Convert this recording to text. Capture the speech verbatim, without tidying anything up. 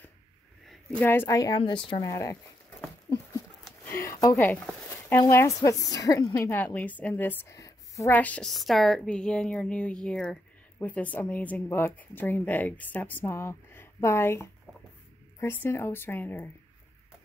You guys, I am this dramatic. Okay, and last but certainly not least, in this fresh start, begin your new year with this amazing book, Dream Big, Step Small, by Kristen Ostrander.